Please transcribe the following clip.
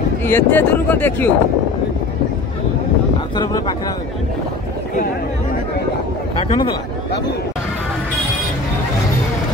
ଏତେ ଦୂର କଣ ଦେଖି ହଉଛି? ଆଉଥରେ ପୁରା ପାଖରେ ପାଖ ନଥିଲା।